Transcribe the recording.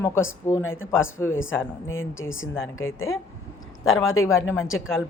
ఒక స్పూన్ అయితే పసుపు వేసాను నేను చేసిన దానికైతే. తర్వాత ఇవన్నీ మంచిగా.